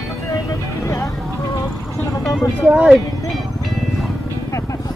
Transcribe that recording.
Subscribe!